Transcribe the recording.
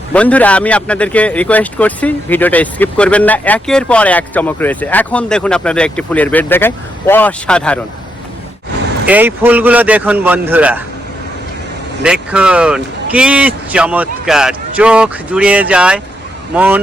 বন্ধুরা, আমি আপনাদেরকে রিকোয়েস্ট করছি ভিডিওটা স্কিপ করবেন না, একের পর এক চমক রয়েছে। এখন দেখুন আপনাদের একটি ফুলের বেড দেখায়, অসাধারণ। এই ফুলগুলো দেখুন বন্ধুরা, দেখুন কি চমৎকার, চোখ জুড়িয়ে যায়, মন।